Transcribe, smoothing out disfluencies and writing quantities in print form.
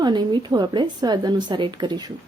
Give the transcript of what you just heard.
અને મીઠું આપણે સ્વાદ અનુસાર એડ કરીશું.